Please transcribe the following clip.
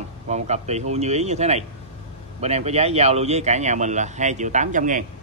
Và một cặp tỳ hưu như ý như thế này. Bên em có giá giao lưu với cả nhà mình là 2.800.000.